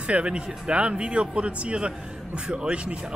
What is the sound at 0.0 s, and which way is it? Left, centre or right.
Speech, right.